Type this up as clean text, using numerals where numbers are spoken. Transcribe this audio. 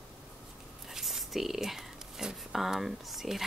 Let's see if see it.